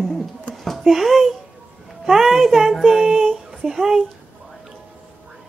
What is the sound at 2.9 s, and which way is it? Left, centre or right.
Child singing, centre.